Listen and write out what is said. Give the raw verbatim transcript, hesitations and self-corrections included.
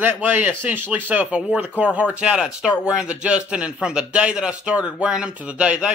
That way, essentially, so if I wore the Carhartts out, I'd start wearing the Justin, and from the day that I started wearing them to the day they